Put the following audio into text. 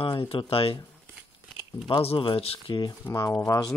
No i tutaj bazóweczki mało ważne.